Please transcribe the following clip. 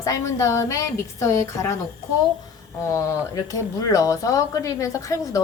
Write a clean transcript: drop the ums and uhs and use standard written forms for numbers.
삶은 다음에 믹서에 갈아 놓고 이렇게 물 넣어서 끓이면서 칼국수.